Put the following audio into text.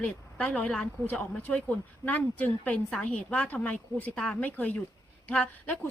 เร็จได้100 ล้านครูจะออกมาช่วยคุณ นั่นจึงเป็นสาเหตุว่าทำไมครูสิตาไม่เคยหยุดนะคะและครู